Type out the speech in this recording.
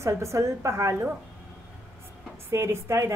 ಸ್ವಲ್ಪ ಸ್ವಲ್ಪ ಹಾಲು ಸೇರಿಸ್ತಾ.